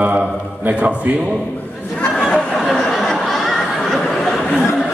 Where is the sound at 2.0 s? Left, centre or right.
Centre.